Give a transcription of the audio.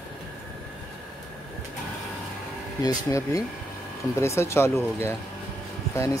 ये इसमें अभी कंप्रेसर चालू हो गया है, फ़ैन।